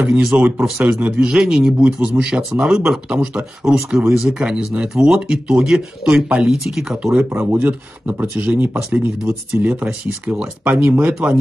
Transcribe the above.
Организовывать профсоюзное движение, не будет возмущаться на выборах, потому что русского языка не знает. Вот итоги той политики, которую проводит на протяжении последних 20 лет российская власть. Помимо этого, они